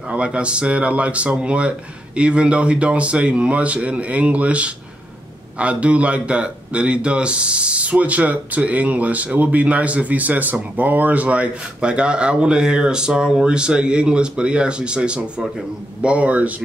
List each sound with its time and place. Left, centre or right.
0.1 s a man's voice: right